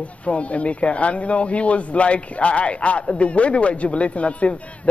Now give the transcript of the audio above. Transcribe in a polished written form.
From Emeka, and you know, he was like, the way they were jubilating as if the